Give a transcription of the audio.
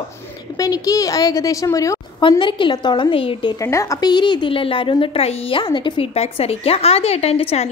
ഇപ്പോൾ എനിക്ക് ഏകദേശം ഒരു 1.5 കിലോത്തോളം നെയ്യ് കിട്ടിയിട്ടുണ്ട്. അപ്പോൾ ഈ രീതിയിൽ എല്ലാവരും ഒന്ന് ട്രൈ ചെയ്യുക, എന്നിട്ട് ഫീഡ്ബാക്ക്സ് അറിയിക്കുക. ആദ്യമായിട്ട് എന്റെ ചാനൽ